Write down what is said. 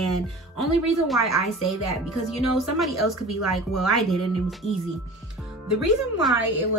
And only reason why I say that, because you know, somebody else could be like, well, I did it and it was easy. The reason why it